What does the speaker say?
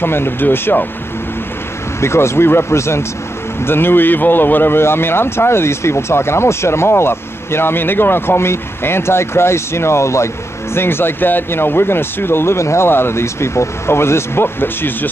Come in to do a show because we represent the new evil or whatever. I mean, I'm tired of these people talking. I'm gonna shut them all up. You know, I mean, they go around calling me Antichrist, you know, like things like that. You know, we're gonna sue the living hell out of these people over this book that she's just